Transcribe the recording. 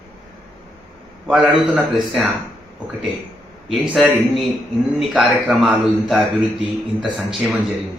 వాళ్ళు అడుగుతున్న ప్రశ్న ఒకటే, ఏంటి సార్ ఇన్ని కార్యక్రమాలు, ఇంత అభివృద్ధి, ఇంత సంక్షేమం జరిగింది.